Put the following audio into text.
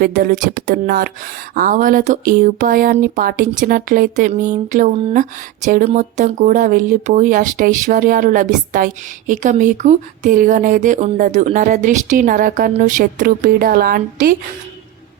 పెద్దలు చెబుతున్నారు. ఆవలతో ఈ ఉపాయాన్ని పాటించినట్లయితే మీ ఇంట్లో ఉన్న చెడు మొత్తం కూడా వెళ్ళిపోయి అష్టైశ్వర్యాలు లభిస్తాయి. ఇక మీకు తిరగనేదే ఉండదు. నరదృష్టి, నరకన్ను, శత్రుపీడ లాంటి.